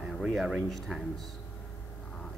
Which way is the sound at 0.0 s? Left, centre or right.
Centre.